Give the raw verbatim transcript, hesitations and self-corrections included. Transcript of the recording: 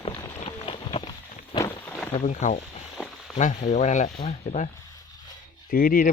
ไปเบิ่งเขา มาเออไว้นั่นแหละมาเห็นไหม ถือดีเด้อ